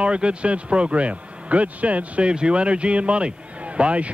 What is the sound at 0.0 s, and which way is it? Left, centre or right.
Speech, right.